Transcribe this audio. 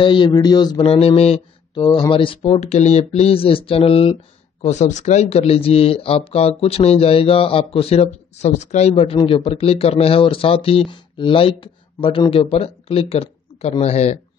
ये वीडियोस बनाने में, तो हमारी सपोर्ट के लिए प्लीज़ इस चैनल को सब्सक्राइब कर लीजिए। आपका कुछ नहीं जाएगा, आपको सिर्फ सब्सक्राइब बटन के ऊपर क्लिक करना है और साथ ही लाइक बटन के ऊपर क्लिक करना है।